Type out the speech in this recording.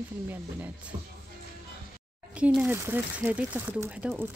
البنات. كاينه هاد الدريفت هادي تاخذوا وحده.